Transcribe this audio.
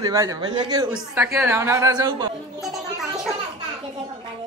Vaya, vaya que usted que da un abrazo. Yo te acompaño. Yo te acompaño.